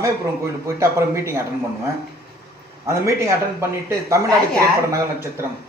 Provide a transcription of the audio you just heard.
சமயபுரம் கோயிலுக்கு போயிட்டு அப்புறம் மீட்டிங் அட்டன் பண்ணுவேன். அந்த மீட்டிங் அட்டன் பண்ணிவிட்டு தமிழ்நாடு திரைப்பட நகல் நட்சத்திரம்.